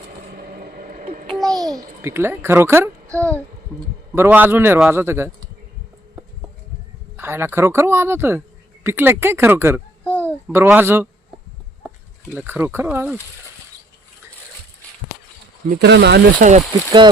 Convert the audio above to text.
पिकलंय. पिकलंय खरोखर? हो. बरं, वाजून ये, वाजवत का? आयला, खरोखर वाजवत. पिकलंय काय खरोखर? हो. बरं, वाजव. आयला, खरोखर वाजव. मित्रांनो, आम्ही सांगा पिका.